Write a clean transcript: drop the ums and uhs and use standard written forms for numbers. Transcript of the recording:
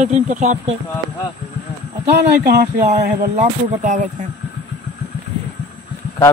Latrine पेशाब के। पता नहीं कहाँ से आए हैं, बलरामपुर बतावत हैं।